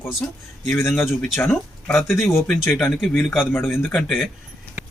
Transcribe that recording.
కోసం ఈ విధంగా చూపించాను. ప్రతిదీ ఓపెన్ చేయడానికి వీలు కాదు మేడం, ఎందుకంటే.